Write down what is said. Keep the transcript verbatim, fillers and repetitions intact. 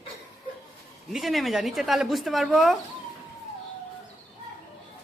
নিচে নেমে যা, নিচে, তাহলে বুঝতে পারবো।